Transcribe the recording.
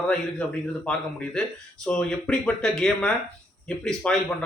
தான் இருக்குது அப்படிங்கிறது பார்க்க முடியுது. ஸோ எப்படிப்பட்ட கேமை எப்படி ஸ்பாயில் பண்ணுறாங்க.